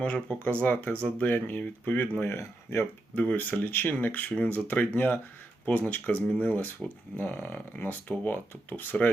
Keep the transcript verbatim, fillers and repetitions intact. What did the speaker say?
Може показати за день, і відповідно я, я дивився лічильник, що він за три дня позначка змінилась от на, на сто ват. Тобто в середньому.